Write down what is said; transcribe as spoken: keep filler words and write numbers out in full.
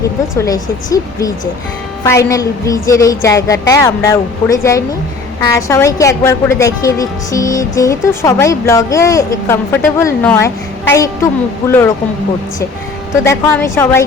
কিন্তু চলে এসেছি ব্রিজে। ফাইনালি ব্রিজের এই জায়গাটায় আমরা উপরে যাইনি। সবাইকে একবার করে দেখিয়ে দিচ্ছি, যেহেতু সবাই ব্লগে কমফোর্টেবল নয় তাই একটু মুখগুলো ওরকম করছে। তো দেখো আমি সবাই।